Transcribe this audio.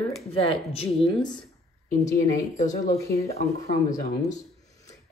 That genes in DNA, those are located on chromosomes.